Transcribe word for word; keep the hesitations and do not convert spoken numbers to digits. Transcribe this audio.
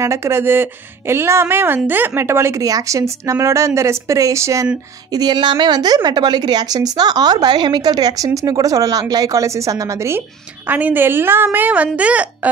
நடக்கிறது எல்லாமே வந்து மெட்டபாலிக் ரியாக்ஷன்ஸ். நம்மளோட இந்த ரெஸ்பிரேஷன் இது எல்லாமே வந்து மெட்டபாலிக் ரியாக்ஷன்ஸ் தான், ஆர் பயோகெமிக்கல் ரியாக்ஷன்ஸ்னு கூட சொல்லலாம், கிளைகாலிசிஸ் அந்த மாதிரி. அண்ட் இந்த எல்லாமே வந்து.